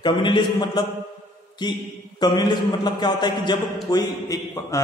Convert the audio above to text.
communalism मतलब क्या होता है कि जब कोई एक